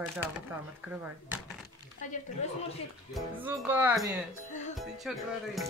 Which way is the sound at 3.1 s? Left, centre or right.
Centre.